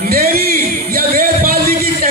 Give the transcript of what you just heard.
मेरी या वेदपाल जी की।